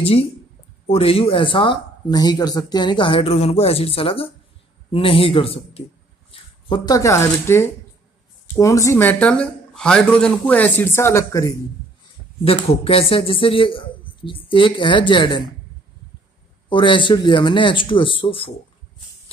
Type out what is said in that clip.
Ag और Au ऐसा नहीं कर सकते, यानी कि हाइड्रोजन को एसिड से अलग नहीं कर सकते। होता क्या है बेटे, कौन सी मेटल हाइड्रोजन को एसिड से अलग करेगी? देखो कैसे, जैसे ये एक है Zn और एसिड लिया मैंने H2SO4।